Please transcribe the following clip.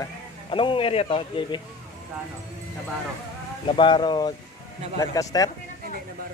Anong area to, JB? Sa ano? Navarro. Navarro, Navarro. Lancaster? Hindi, Navarro.